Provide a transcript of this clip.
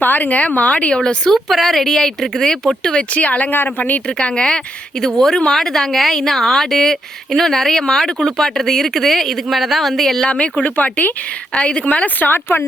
பாருங்க, மாடு எவ்வளோ சூப்பராக ரெடி ஆயிட்டு இருக்குது. பொட்டு வச்சு அலங்காரம் பண்ணிட்டு இருக்காங்க. இது ஒரு மாடு தாங்க. இன்னும் ஆடு, இன்னும் நிறைய மாடு குளிப்பாட்டுறது இருக்குது. இதுக்கு மேலே தான் வந்து எல்லாமே குளிப்பாட்டி இதுக்கு மேலே ஸ்டார்ட் பண்ண.